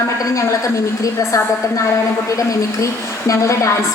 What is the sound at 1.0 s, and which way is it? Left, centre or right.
A woman's voice, left.